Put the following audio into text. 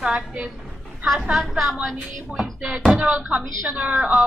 Practice, Hassan Zamani, who is the General Commissioner of